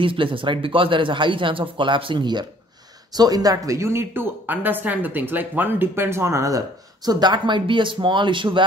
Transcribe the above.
These places, right? Because there is a high chance of collapsing here. So in that way, you need to understand the things, like one depends on another. So that might be a small issue where